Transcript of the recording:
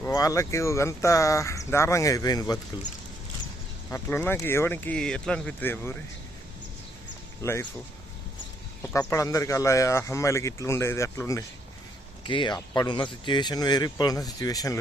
వాళ్ళకి అంత దారుణంగా అయిపోయింది బతుకులు. అట్లున్నాక ఎవరికి ఎట్లా అనిపిస్తుంది పూరి లైఫ్? ఒకప్పుడు అందరికి అలా అమ్మాయిలకి ఇట్లా ఉండేది, అట్లా ఉండేది. అప్పుడున్న సిచ్యువేషన్ వేరు, ఇప్పుడున్న సిచ్యువేషన్లు.